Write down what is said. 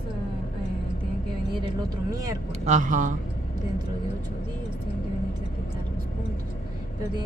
Tienen que venir el otro miércoles. Ajá. Dentro de 8 días tienen que venirse a quitar los puntos. Pero tienen